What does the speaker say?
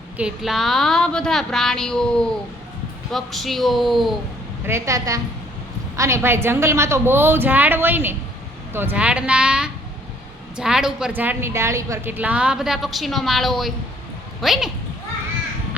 કેટલા બધા પ્રાણીઓ, પક્ષીઓ રહેતા હતા. અને ભાઈ, જંગલમાં તો બહુ ઝાડ હોય ને, તો ઝાડ ઉપર, ઝાડની ડાળી પર કેટલા બધા પક્ષીનો માળો હોય, હોય ને?